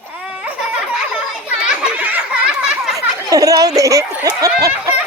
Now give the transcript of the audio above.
राहू दे.